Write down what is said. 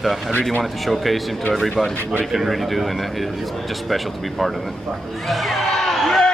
I really wanted to showcase him to everybody, what he can really do, and it's just special to be part of it.